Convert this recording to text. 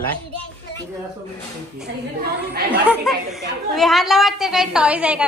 विहानला वाटते काही टॉयज आहे का?